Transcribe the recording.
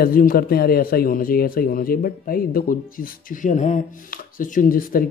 Assume करते हैं अरे ऐसा ही होना चाहिए, ऐसा ही होना चाहिए। बट भाई देखो, सिचुएशन है, सिचुएशन जिस तरीके।